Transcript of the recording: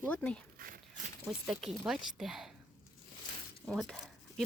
Плотний. Ось такий, бачите? От.